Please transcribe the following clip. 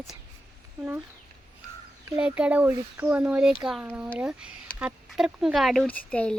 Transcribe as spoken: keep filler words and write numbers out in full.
ലേക്കടെ ഒഴുക്ക് വന്ന പോലെ കാണാമല്ലോ. അത്രക്കും കാട് പിടിച്ചിട്ടായില്ലേ.